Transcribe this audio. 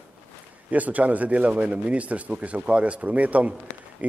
Jaz slučajno zdaj delam v enem ministrstvu, ki se ukvarja s prometom.